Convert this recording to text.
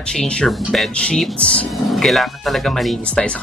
Change your bed sheets. Kailangan talaga malinis tayo sa